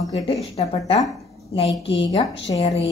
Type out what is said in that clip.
നോക്കിയിട്ട് ഇഷ്ടപ്പെട്ട ലൈക്ക് ചെയ്യുക, ഷെയർ ചെയ്യുക.